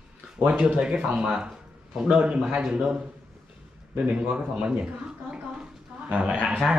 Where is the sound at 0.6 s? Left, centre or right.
Right.